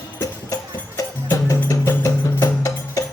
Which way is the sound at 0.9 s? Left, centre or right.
Left.